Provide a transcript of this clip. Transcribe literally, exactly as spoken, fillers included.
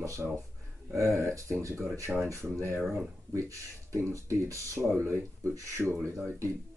Myself. Uh, things have got to change from there on, which things did slowly but surely. They did.